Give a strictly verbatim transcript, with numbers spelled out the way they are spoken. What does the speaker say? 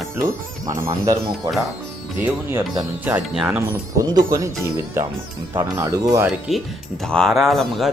అట్లు మనమందరము కూడా దేవుని యొద్ద నుంచి ఆ జ్ఞానమును పొందుకొని జీవిద్దాము. తనను అడుగువారికి ధారాళముగా.